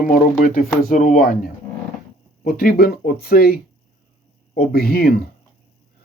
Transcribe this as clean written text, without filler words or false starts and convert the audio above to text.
Робити фрезерування. Потрібен оцей обгін.